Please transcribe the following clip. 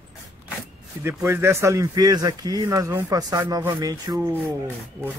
E depois dessa limpeza aqui, nós vamos passar novamente o